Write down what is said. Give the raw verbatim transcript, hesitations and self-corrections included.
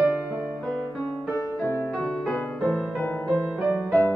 (no speech)